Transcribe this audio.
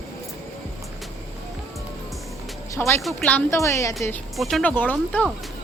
সবাই খুব ক্লান্ত হয়ে গেছে, প্রচণ্ড গরম তো।